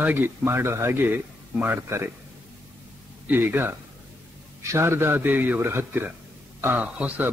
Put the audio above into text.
ಮಾಡೋ ಹಾಗೆ ಮಾಡ್ತಾರೆ. ಈಗ ಶಾರದಾದೇವಿಯವರ ಹತ್ತಿರ ಆ ಹೊಸ.